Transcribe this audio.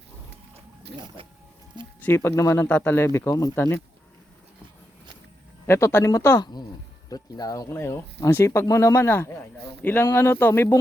Sipag naman ng Tata Levi ko magtanim. Eto, tanim mo to. Ito, kinawang ko na yun. Ang sipag mo naman ah. Ayan, kinawang ko. Ilang ano to, may bunga.